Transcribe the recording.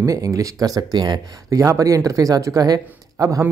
में इंग्लिश कर सकते हैं। तो यहाँ पर ये इंटरफेस आ चुका है। अब हम